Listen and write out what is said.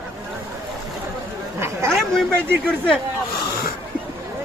আরে মুহিম ভাই চিট করছে।